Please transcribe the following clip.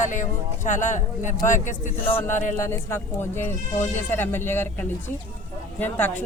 లేవు, చాలా నిర్భాగ్య స్థితిలో ఉన్నారు వీళ్ళు అనేసి నాకు ఫోన్ చేశారు ఎమ్మెల్యే గారు ఇక్కడి నుంచి. నేను తక్షణ.